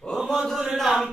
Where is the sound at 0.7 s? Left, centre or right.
Centre.